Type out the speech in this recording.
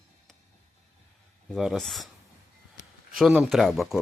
Зараз. Що нам треба?